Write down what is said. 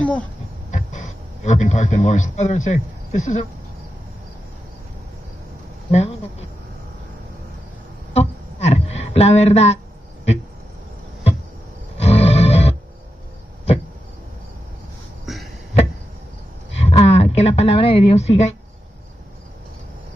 Urban Park and Lawrence. Other and say, this is a La verdad. Que la palabra de Dios siga.